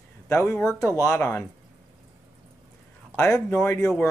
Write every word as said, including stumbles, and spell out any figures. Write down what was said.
that we worked a lot on. I have no idea where